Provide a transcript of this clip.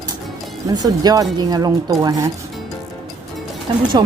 มันสุดยอดจริงๆอะลงตัวฮะ ท่านผู้ชม